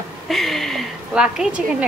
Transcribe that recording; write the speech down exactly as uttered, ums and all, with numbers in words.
वाकई चिकन।